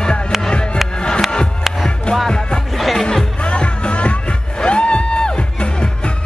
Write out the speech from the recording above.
ได้ ว่าแล้วต้องมีเพลงนี้